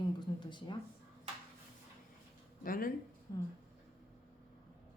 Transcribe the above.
무슨 뜻이야? 나는 응.